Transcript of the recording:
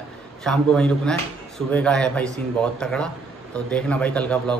शाम को वहीं रुकना है। सुबह का है भाई सीन बहुत तगड़ा, तो देखना भाई कल का व्लॉग।